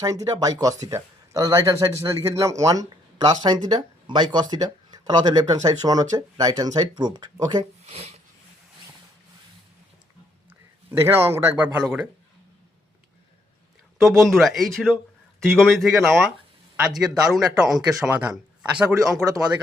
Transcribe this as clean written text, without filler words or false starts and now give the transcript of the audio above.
Sine theta by cos theta. তাহলে right hand সাইডে সেটা লিখে দিলাম, one plus sine theta by cos theta. তাহলে অতএব left hand side সমান হচ্ছে right hand side proved. Okay, দেখে নাও অঙ্কটা একবার ভালো করে। তো বন্ধুরা, এই ছিল ত্রিকোণমিতি থেকে নেওয়া আজকের দারুণ একটা অঙ্কের সমাধান। আশা করি অঙ্কটা তোমাদের।